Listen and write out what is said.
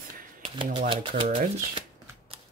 You need a lot of courage.